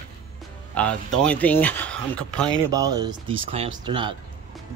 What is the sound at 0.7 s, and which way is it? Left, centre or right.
Speech, centre.